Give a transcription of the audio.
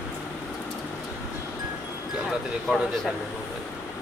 ক্যামেরাতে রেকর্ড হচ্ছে।